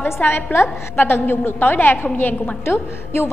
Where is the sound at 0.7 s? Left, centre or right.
Left.